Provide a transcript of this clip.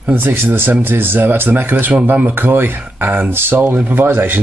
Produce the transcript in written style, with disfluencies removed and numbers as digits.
From the 60s to the 70s, back to the Mecca, this one, Van McCoy and Soul Improvisation.